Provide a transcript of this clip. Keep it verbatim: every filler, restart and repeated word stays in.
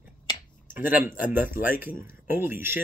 That I'm, I'm not liking. Holy shit.